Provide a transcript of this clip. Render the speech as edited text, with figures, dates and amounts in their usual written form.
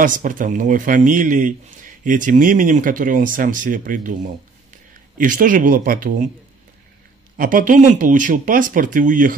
Паспортом, новой фамилией и этим именем, которое он сам себе придумал. И что же было потом? А потом он получил паспорт и уехал.